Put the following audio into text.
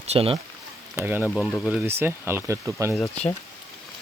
হচ্ছে না, এখানে বন্ধ করে দিছে, হালকা একটু পানি যাচ্ছে।